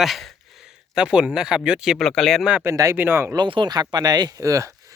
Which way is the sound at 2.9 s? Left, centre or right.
Right.